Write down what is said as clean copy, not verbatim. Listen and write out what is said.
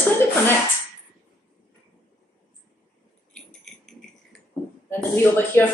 Going to connect randomly over here.